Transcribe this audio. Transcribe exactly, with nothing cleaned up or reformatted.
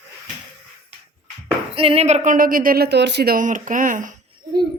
ನಿನ್ನೆ ಬರ್ಕೊಂಡೋಗಿದ್ದೆಲ್ಲ ತೋರಿಸಿದ ಹೋಮ್ವರ್ಕ?